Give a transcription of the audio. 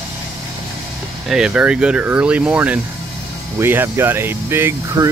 Hey, a very good early morning. We have got a big crew.